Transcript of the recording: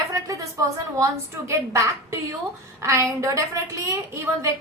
Definitely this person wants to get back to you, and definitely ಈ ಒಂದು ವ್ಯಕ್ತಿ.